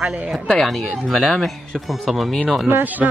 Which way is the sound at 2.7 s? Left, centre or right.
Right.